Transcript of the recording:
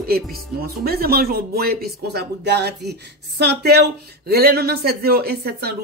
Epis nou an. Si w bezwen manje yon bon epis konsa pou garanti sante w, rele nou nan 701 712.